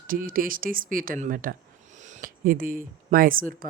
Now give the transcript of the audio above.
Tasty sweet అనమాట. ఇది మైసూర్.